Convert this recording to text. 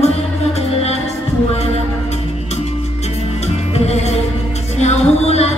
Puerta de la escuela, ver si aún la